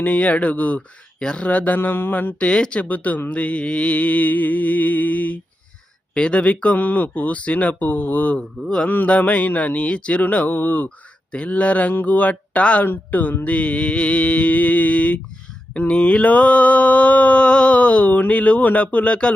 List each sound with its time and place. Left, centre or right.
0.0 s mantra: left
0.8 s speech: centre
1.5 s music: left
2.4 s mantra: left
3.2 s music: left
6.1 s mantra: left
6.7 s music: left
9.0 s mantra: left
10.2 s music: left
10.8 s speech: left
12.0 s mantra: left
12.8 s music: left
13.4 s mantra: left